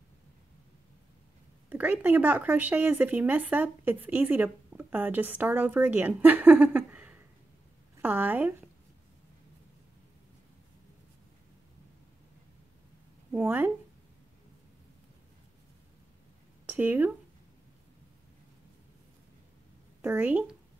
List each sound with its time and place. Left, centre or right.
1.7 s speech: centre
13.3 s speech: centre
16.6 s speech: centre
20.0 s speech: centre